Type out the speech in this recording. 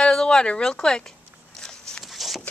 Out of the water real quick.